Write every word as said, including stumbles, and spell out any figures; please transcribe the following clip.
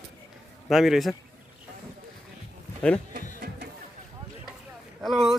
दामी रहेछ होइन। हेलो।